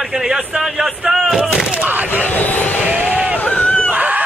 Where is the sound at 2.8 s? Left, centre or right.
Right.